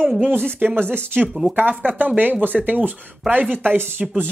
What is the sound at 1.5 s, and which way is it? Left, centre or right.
Speech, right.